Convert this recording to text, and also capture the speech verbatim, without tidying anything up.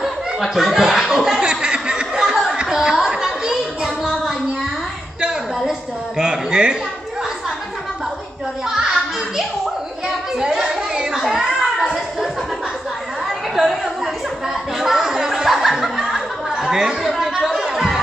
Aja ngedor aku. Kalau dor nanti yang lawannya Dor. Bales dor. Dor, oke. Yang Pak Slamet sama Mbak Wi dor yang pertama. Ini Ya, maksudnya Pak Slamet bales dor sama Pak Slamet. Ini dor yang Mbak Nisa bales dor. Oke.